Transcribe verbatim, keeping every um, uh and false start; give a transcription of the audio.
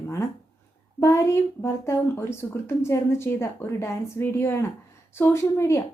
ആണ്. ഭാര്യയും ഭർത്താവും ഒരു സുഹൃത്തും ചേർന്ന് ചെയ്ത ഒരു ഡാൻസ് വീഡിയോയാണ് സോഷ്യൽ മീഡിയ.